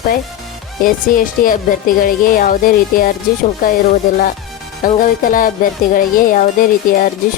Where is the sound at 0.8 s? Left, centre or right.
Left.